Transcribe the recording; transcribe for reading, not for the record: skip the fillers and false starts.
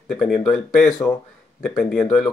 Dependiendo del peso, dependiendo de lo